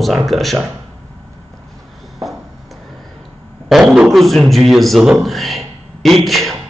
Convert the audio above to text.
Arkadaşlar. 19. Yüzyılın ilk